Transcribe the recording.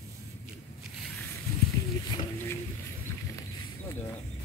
Itu ada.